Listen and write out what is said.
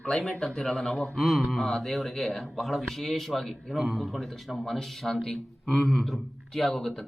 Climate ಅಂತಿರಲ್ಲ ನಾವು, ದೇವರಿಗೆ ಬಹಳ ವಿಶೇಷವಾಗಿ ಏನೋ ಕೂತ್ಕೊಂಡಿದ ತಕ್ಷಣ ಮನಃಶಾಂತಿ, ತೃಪ್ತಿ ಆಗೋಗುತ್ತೆ.